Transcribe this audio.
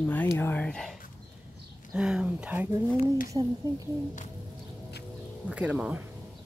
My yard. Tiger lilies, I'm thinking. Look at them all.